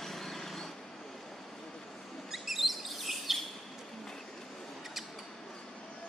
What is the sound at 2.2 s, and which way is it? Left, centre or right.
Chirp, centre.